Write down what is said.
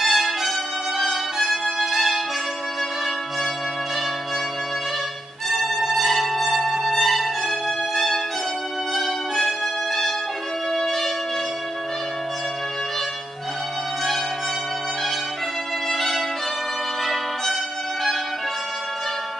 (no speech)